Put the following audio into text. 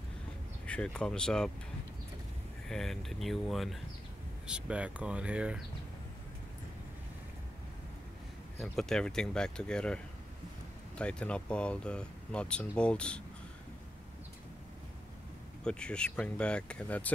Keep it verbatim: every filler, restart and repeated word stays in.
Make sure it comes up, and the new one is back on here, and put everything back together. Tighten up all the nuts and bolts, put your spring back, and that's it.